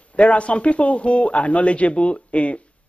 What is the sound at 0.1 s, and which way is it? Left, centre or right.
A man's voice, left.